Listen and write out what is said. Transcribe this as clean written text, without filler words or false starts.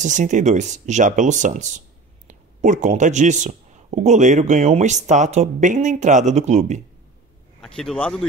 62, já pelo Santos. Por conta disso, o goleiro ganhou uma estátua bem na entrada do clube. Aqui do lado do